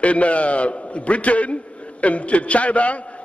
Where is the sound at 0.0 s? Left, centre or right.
Left.